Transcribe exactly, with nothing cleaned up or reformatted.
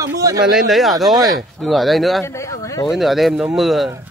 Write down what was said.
Nhưng mà lên đấy ở thôi, đừng ở đây nữa. Tối nửa đêm nó mưa.